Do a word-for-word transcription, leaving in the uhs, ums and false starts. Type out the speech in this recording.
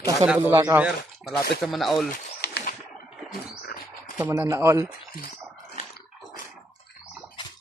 Sa Bulalakaw. Malapit sa Manaol. Sa Mananaol.